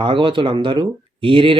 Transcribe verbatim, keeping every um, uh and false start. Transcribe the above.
భాగవతులందరూ.